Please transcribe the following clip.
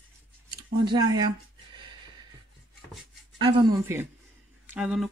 Und daher einfach nur empfehlen. Also eine